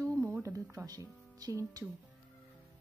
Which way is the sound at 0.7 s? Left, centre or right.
Right.